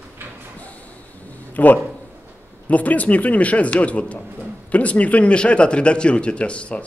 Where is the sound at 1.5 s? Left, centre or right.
Left.